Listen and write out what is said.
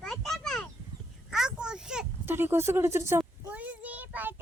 தடி கொசு கடிச்சிருச்சா?